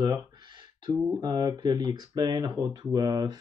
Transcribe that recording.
To clearly explain how to